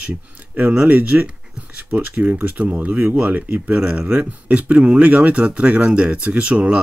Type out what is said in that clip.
È una legge che si può scrivere in questo modo: V uguale I per R, esprime un legame tra tre grandezze che sono la